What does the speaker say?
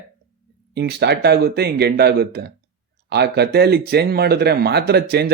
ಹಿಂಗೆ ಸ್ಟಾರ್ಟ್ ಆಗುತ್ತೆ, ಹಿಂಗೆ ಎಂಡ್ ಆಗುತ್ತೆ. ಆ ಕಥೆಯಲ್ಲಿ ಚೇಂಜ್ ಮಾಡಿದ್ರೆ ಮಾತ್ರ ಚೇಂಜ್.